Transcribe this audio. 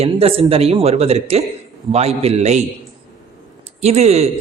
எந்த சிந்தனையும் வருவதற்கு வாய்ப்பில்லை. இது.